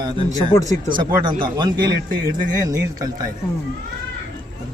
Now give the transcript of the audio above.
Support ಸಿಕ್ತು. Support ಅಂತ. ಒಂದು ಕೈಲಿ ಹಿಡ್ದಿದ್ದೀನಿ, ನೀರು ತಳ್ತಾ ಇದೆ.